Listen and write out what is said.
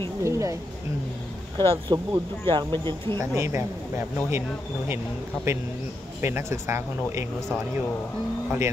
ทิ้งเลย อืม ขนาดสมบูรณ์ทุกอย่างมันยังทิ้ง แต่นี่แบบหนูเห็นเขาเป็นนักศึกษาของหนูเองหนูสอนอยู่เขาเรียน